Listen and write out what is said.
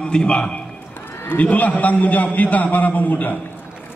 Tiba. Itulah tanggung jawab kita para pemuda.